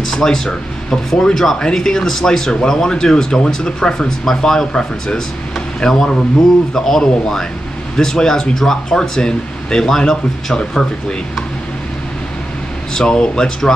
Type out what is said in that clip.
Slic3r. But before we drop anything in the slicer, what I want to do is go into the preference, my file preferences, and I want to remove the auto align. This way, as we drop parts in, they line up with each other perfectly. So let's drop.